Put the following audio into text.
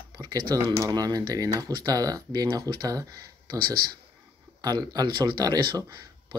Porque esto normalmente viene ajustada, bien ajustada. Entonces, al soltar eso,